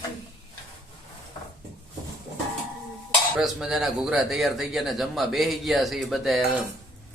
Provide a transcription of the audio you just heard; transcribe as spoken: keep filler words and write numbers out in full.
સરસ મજાના ઘૂઘરા તૈયાર થઈ ગયા ને જમવા બેસી ગયા છે એ બધા. હવે.